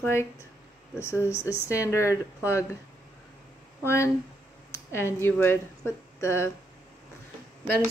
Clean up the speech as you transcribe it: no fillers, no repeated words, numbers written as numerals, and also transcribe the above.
Like this is a standard plug one, and you would put the